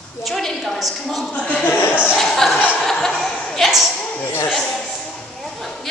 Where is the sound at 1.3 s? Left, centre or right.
Left.